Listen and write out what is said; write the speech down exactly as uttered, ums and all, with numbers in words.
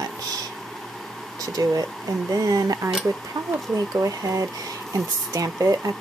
Much to do it. And then I would probably go ahead and stamp it at